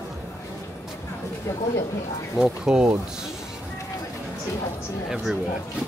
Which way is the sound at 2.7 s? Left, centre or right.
Centre.